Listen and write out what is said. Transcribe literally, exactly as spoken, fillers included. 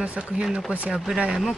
の作品を残し、油絵も。